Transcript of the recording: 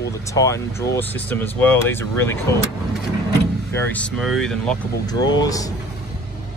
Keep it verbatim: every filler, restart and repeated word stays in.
The Titan drawer system as well. These are really cool. Very smooth and lockable drawers.